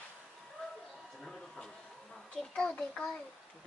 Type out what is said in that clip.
結構でかい。